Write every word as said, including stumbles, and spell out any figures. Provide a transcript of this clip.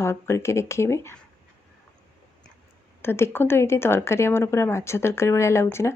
Serve କରିକି ଦେଖେଇବି। ତ ଦେଖନ୍ତୁ, ଏଇଠି ତରକାରୀ ଆମର ପୁରା ମାଛ ତରକାରୀ ଭଳିଆ ଲାଗୁଛି ନା?